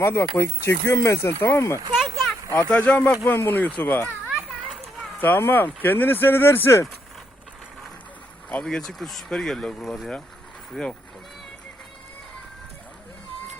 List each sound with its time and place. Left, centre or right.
0.0 s speech: left
1.9 s a sound: centre
2.6 s speech: centre
5.2 s speech: left
8.6 s speech: centre